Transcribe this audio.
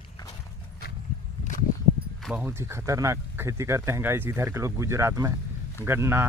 बहुत ही खतरनाक खेती करते हैं गाइस इधर के लोग गुजरात में, गन्ना।